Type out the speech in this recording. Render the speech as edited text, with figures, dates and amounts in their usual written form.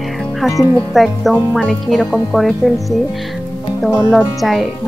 হাসি মুখটা একদম মানে কি রকম করে ফেলছি, তো লজ্জায়।